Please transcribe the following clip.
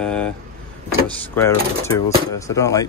Square up the tools first. I don't like